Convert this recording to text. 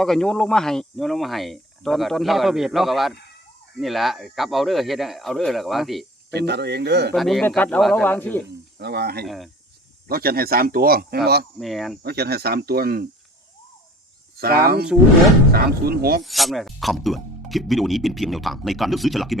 ก็โยนลงมาให้ โยนลงมาให้ ตอนแห่พระเวทเนาะ เราก็ว่า นี่แหละกลับเอาเด้อเฮ็ดเอาเด้อแล้วก็ว่าสิ ไปตัดเอาเองเด้อ ไปหมุนไปตัดเอาระหว่างที่ แล้วว่าให้ เออ เราเขียนให้สามตัวเห็นบ่ แม่น เราเขียนให้สามตัว 306 306 ครับเนี่ย คำเตือน คลิปวิดีโอนี้เป็นเพียงแนวทางในการเลือกซื้อฉลากกินแบ่ง